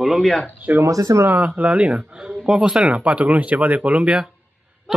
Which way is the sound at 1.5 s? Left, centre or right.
Right.